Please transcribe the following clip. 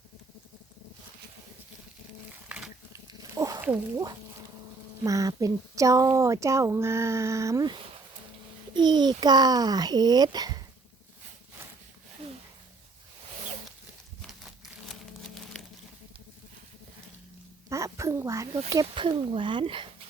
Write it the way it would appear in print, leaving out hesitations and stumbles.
โอ้โห มาเป๋นจ้อเจ้างาม อี้ก้าเห็ด ปะผึ้งหวานก็เก็บผึ้งหวาน